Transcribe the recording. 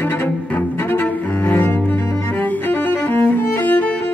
(no speech)